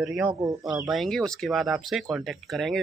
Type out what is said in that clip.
को बएंगे, उसके बाद आपसे कांटेक्ट करेंगे।